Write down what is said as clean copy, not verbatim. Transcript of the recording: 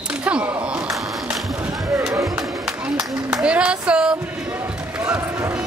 Come on. Good hustle.